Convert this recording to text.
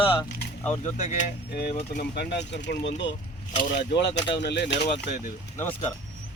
ಅವ್ರ ಜೊತೆಗೆ ಇವತ್ತು ನಮ್ಮ ತಂಡ ಕರ್ಕೊಂಡು ಬಂದು ಅವರ ಜೋಳ ಕಟಾವಿನಲ್ಲಿ ನೆರವಾಗ್ತಾ ಇದ್ದೀವಿ. ನಮಸ್ಕಾರ.